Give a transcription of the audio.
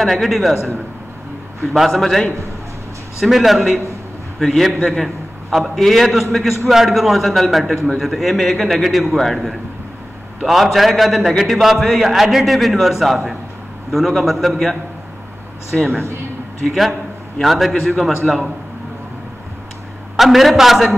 Negative है असल में। कुछ बात समझ आई? सिमिलरली फिर ये देखें, अब ए है तो उसमें किसको ऐड करूँ answer null matrix मिल जाए, तो ए में एक है नेगेटिव को ऐड करें, तो आप चाहे कहते हैं नेगेटिव ऑफ ए या additive inverse of ए, दोनों का मतलब क्या सेम है, ठीक है। यहां तक किसी को मसला हो। अब मेरे पास एक